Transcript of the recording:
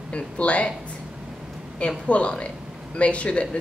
and flat and pull on it. Make sure that the